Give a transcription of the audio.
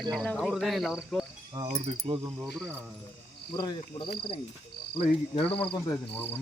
ಅವ್ರದ್ದೇನಿಲ್ಲ, ಅವ್ರ ಕ್ಲೋಸ್. ಹಾಂ, ಅವ್ರದ್ದು ಕ್ಲೋಸ್ ಒಂದು ಹೋದ್ರೆ. ಬಿಡೋದು ಅಂತ ಹೆಂಗೆ? ಅಲ್ಲ, ಈಗ ಎರಡು ಮಾಡ್ಕೊಂತ ಇದ್ದೀನಿ.